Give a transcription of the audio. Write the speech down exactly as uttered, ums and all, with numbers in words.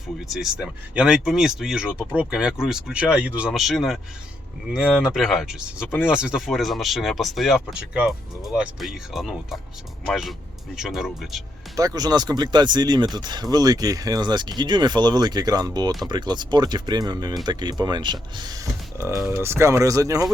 Від цієї системи. Я навіть по місту їжджу от по пробкам, я круїз включаю, їду за машиною, не напрягаючись. Зупинила світлофорі за машиною, я постояв, почекав, завелась, поїхала. Ну так, все, майже нічого не роблячи. Також у нас в комплектації Limited великий, я не знаю, скільки дюймів, але великий екран, бо, от, наприклад, в спорті, в преміумі він такий поменше. Е, З камерою заднього.